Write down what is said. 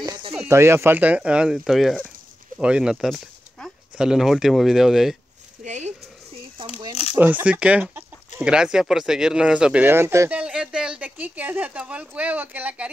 Todavía faltan, todavía hoy en la tarde. ¿Ah? Salen los últimos videos de ahí. ¿De ahí? Sí, están buenos. Así que gracias por seguirnos en estos videos, gente. El de Kike se tomó el huevo que la carita.